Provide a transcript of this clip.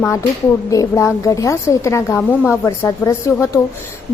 માધુપુર, દેવળા, ગઢિયા સહિતના ગામોમાં વરસાદ વરસ્યો હતો.